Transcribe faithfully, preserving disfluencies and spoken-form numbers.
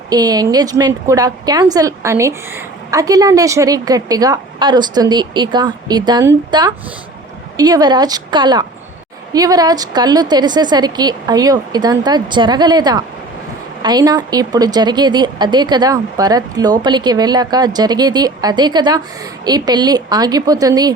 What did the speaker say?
ఈ ఎంగేజ్మెంట్ కూడా క్యాన్సిల్ అని అఖిలాండేశ్వరి గట్టిగా అరుస్తుంది. ఇక ఇదంతా యువరాజ్ కళ. యువరాజ్ కళ్ళు తెరిసేసరికి అయ్యో, ఇదంతా జరగలేదా? అయినా ఇప్పుడు జరిగేది అదే కదా, భరత్ లోపలికి వెళ్ళాక జరిగేది అదే కదా, ఈ పెళ్ళి ఆగిపోతుంది.